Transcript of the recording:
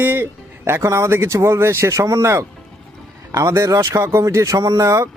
এখন আমাদের কিছু বলবে, সে সমন্বয়ক, আমাদের রস খাওয়া কমিটির সমন্বয়ক।